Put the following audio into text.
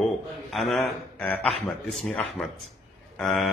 أنا أحمد، اسمي أحمد.